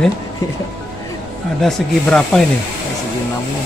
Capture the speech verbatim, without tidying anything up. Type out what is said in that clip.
Ada segi berapa ini? Segi enam.